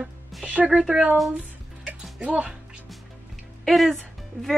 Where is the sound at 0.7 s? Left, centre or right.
Centre.